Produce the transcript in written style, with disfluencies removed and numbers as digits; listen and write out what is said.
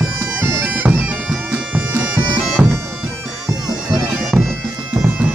(no speech)